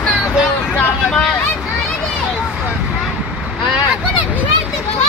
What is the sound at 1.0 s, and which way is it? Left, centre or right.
Vehicle, centre.